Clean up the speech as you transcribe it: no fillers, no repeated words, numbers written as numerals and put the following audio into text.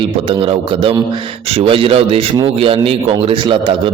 पतंगराव कदम, शिवाजीराव देशमुख यांनी काँग्रेसला ताकद.